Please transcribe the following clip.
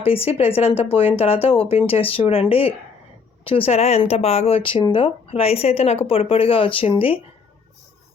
ఆపేసి ప్రెషర్ అంతా పోయిన తర్వాత ఓపెన్ చేసి చూడండి. చూసారా ఎంత బాగా వచ్చిందో. రైస్ అయితే నాకు పొడి పొడిగా వచ్చింది.